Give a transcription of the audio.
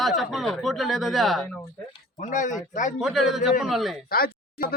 చెప్పను, కోర్టులో లేదు అదే. కోర్టులో లేదో చెప్పండి వాళ్ళని.